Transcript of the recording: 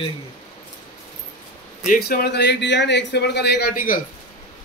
एक से बढ़कर एक डिजाइन, एक से बढ़कर एक आर्टिकल।